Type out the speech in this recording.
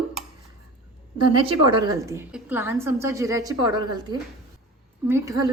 धन्याची पावडर घालते, एक लहान चमचा जिऱ्याची पावडर घालते, मीठ घालू.